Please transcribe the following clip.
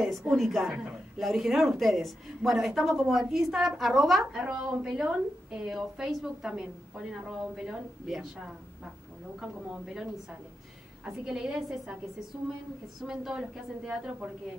Única. La originaron ustedes. Bueno, estamos como en Instagram, arroba @bonpelón, o Facebook también. Ponen @bonpelón y ya va. O lo buscan como Bonpelón y sale. Así que la idea es esa, que se sumen todos los que hacen teatro, porque